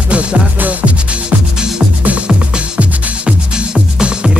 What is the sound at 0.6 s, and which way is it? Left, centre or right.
Music, right.